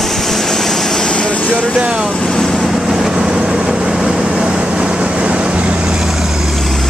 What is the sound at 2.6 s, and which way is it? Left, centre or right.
Vehicle, centre.